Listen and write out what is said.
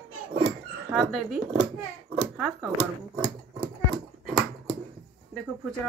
हाथ दे दी, हाथ का करबो। देखो फुचरा।